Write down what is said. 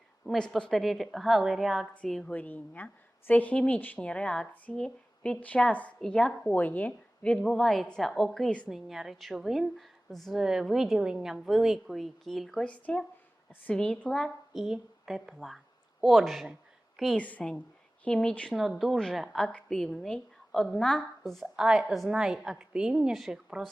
Ми спостерігали реакції горіння. Це хімічні реакції, під час якої відбувається окиснення речовин з виділенням великої кількості світла і тепла. Отже, кисень хімічно дуже активний, одна з найактивніших.